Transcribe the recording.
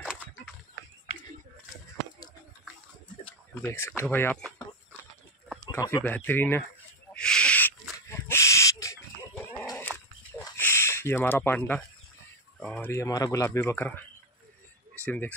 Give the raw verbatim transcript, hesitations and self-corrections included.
देख सकते हो भाई आप, काफ़ी बेहतरीन है। ये हमारा पांडा और ये हमारा गुलाबी बकरा, इसे देख।